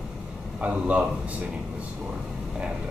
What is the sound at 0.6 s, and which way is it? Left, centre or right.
Speech, centre.